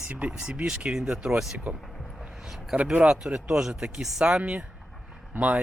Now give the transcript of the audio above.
В Сібішки він йде тросиком. Карбюратори теж такі самі.